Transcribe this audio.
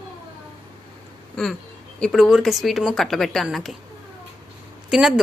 ఇప్పుడు ఊరికే స్వీట్ ముక్క అట్లా పెట్టు అన్నకి. తినద్దు.